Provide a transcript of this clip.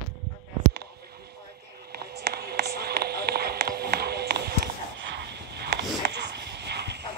Or basketball with me, or a game, or TV, or something other than helping you watch your house. I just.